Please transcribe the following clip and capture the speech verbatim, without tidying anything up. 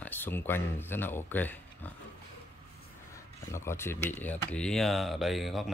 Xung quanh rất là ok. Nó có chỉ bị tí ở đây góc này.